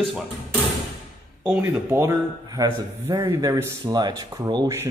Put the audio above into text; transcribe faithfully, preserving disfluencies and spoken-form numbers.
This one, only the border has a very, very slight corrosion.